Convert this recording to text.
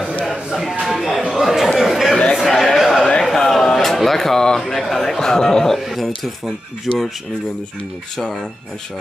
Lekker, lekker, lekker. Lekker. Lekker, lekker. We zijn weer terug van George en ik ben dus nu met Saar. Hi Saar.